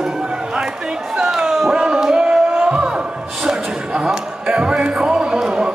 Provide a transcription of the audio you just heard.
I think so. Round the world, searching. Every corner.